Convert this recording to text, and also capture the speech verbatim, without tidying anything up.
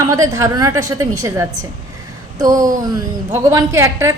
আমাদের ধারণাটার সাথে মিশে যাচ্ছে। তো ভগবানকে একটা।